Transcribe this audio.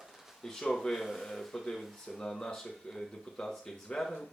Якщо ви подивитеся на наших депутатських звернень,